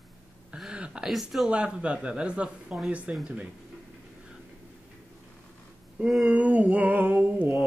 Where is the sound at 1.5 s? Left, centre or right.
Centre.